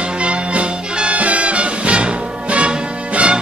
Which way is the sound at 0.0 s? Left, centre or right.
Right.